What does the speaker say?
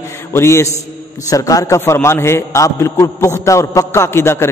और ये सरकार का फरमान है, आप बिल्कुल पुख्ता और पक्का अकीदा करें।